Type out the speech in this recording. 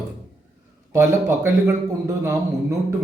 പല പകലുകൾ കൊണ്ട് നാം മുന്നോട്ട്.